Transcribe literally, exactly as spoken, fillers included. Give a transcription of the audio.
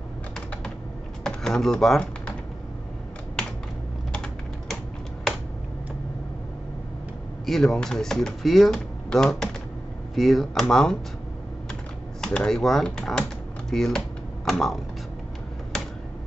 Handlebar. Y le vamos a decir fill dot fill amount será igual a fill amount.